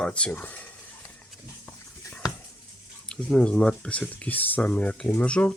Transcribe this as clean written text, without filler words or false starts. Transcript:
Знизу надписи такі самі, як і на жовтому.